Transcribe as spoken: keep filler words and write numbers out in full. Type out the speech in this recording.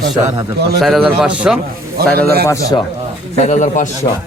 চার হাজার পাঁচশো, চার হাজার পাঁচশো, চার হাজার পাঁচশো।